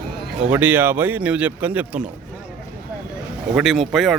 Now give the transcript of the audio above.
1.50 నువ్వు చెప్పుకొని చెప్తున్నావు. 1.30.